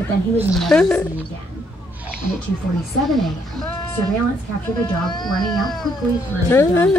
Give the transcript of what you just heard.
But then he was never seen again. And at 2:47 a.m., surveillance captured a dog running out quickly through the dog.